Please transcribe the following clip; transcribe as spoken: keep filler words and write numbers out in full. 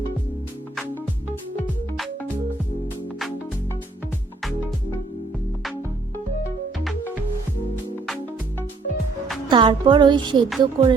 তারপর ওই সেদ্ধ করে।